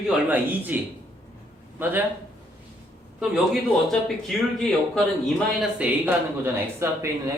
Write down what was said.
얼마? 2지. 맞아요? 그럼 여기도 어차피 기울기의 역할은 2-a가 하는 거잖아. x 앞에 있는.